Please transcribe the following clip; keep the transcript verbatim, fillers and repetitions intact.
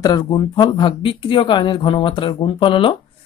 গুণফল ভাগ বিক্রিয়ক আয়নের ঘনমাত্রার গুণফল হলো।